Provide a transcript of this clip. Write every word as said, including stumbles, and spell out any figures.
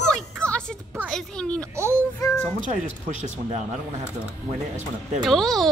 Oh my gosh, its butt is hanging over. So I'm gonna try to just push this one down. I don't wanna have to win it. I just wanna, there we go.